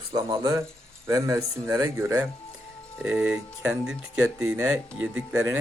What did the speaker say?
Sulamalı ve mevsimlere göre kendi tükettiğine, yediklerine.